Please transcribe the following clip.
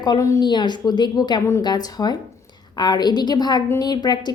কলম নিয়ে আসবো, দেখবো কেমন গাছ হয়। আর এদিকে ভাগ্নির প্র্যাকটিক্যাল।